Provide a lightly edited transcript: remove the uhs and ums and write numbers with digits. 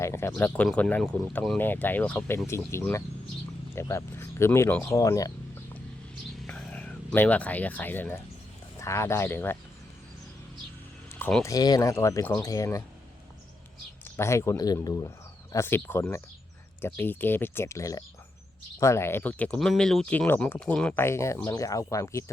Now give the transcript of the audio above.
นะครับ แล้วคนคนนั้นคุณต้องแน่ใจว่าเขาเป็นจริง ๆ นะ แต่แบบคือมีดหลวงพ่อเนี่ย ไม่ว่าใครกับใครเลยนะ ท้าได้เลยว่า ของเทนะตอนเป็นของเทนะ ไปให้คนอื่นดูอ่ะ10 คนนะ จะตีเกไป7เลยแหละ เพราะอะไรไอ้พวก7 คนมันไม่รู้จริงหรอกมันก็พูดมันไปไงมันก็เอาความคิด